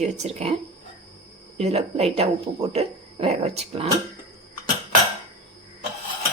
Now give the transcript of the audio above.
வச்சுருக்கேன். இதில் லைட்டாக உப்பு போட்டு வேக வச்சுக்கலாம்.